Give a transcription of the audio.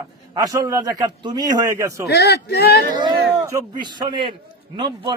আসল রাজাকার তুমি হয়ে গেছো। 24 সনের নব্বই।